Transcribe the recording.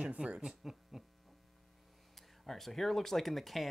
Fruit. All right, so here it looks like in the can.